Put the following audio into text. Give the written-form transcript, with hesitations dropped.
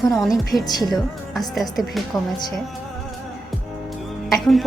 অনেক ভিড় ছিল, আস্তে আস্তে ভিড় কমেছে। এখন।